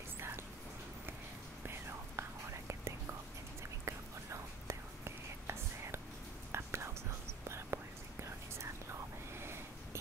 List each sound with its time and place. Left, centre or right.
1.7 s whispering: right
3.8 s whispering: right